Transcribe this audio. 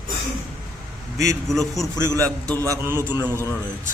বিটগুলো ফুরফুরিগুলো একদম এখনো নতুনের মতন রয়েছে।